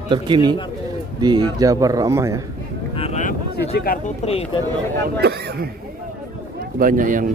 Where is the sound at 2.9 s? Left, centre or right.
Left.